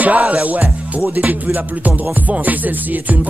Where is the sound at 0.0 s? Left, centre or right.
Right.